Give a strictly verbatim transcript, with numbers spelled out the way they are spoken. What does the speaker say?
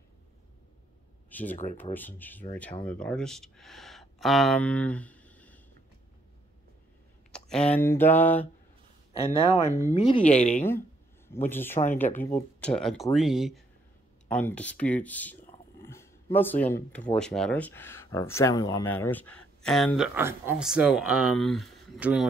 She's a great person. She's a very talented artist. Um, and, uh, and now I'm mediating, which is trying to get people to agree on disputes, mostly in divorce matters or family law matters. And I'm also, um, doing